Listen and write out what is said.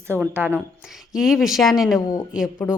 ఉంటాను. ఈ విషయాన్ని నువ్వు ఎప్పుడూ.